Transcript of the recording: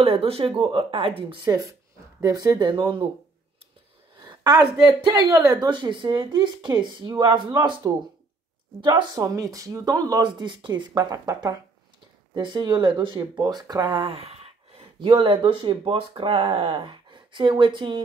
Edochie go hide himself. Dem say dem no know. As they tell Yul Edochie say this case you have lost o, just submit, you don lost this case patapata. They say Yul Edochie burst cry. Yul Edochie burst cry. Say wetin.